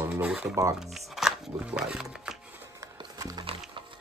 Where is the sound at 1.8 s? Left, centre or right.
Centre.